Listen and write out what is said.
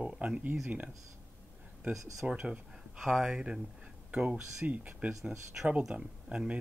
Uneasiness. This sort of hide and go seek business troubled them and made.